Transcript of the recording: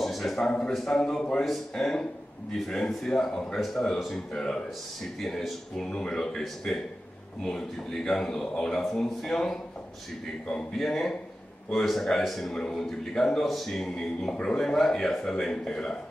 Si se están restando, pues en diferencia o resta de dos integrales. Si tienes un número que esté multiplicando a una función, si te conviene, puedes sacar ese número multiplicando sin ningún problema y hacer la integral.